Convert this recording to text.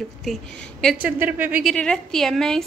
थी। ये चादर पे भी गिरी रहती है, मैं।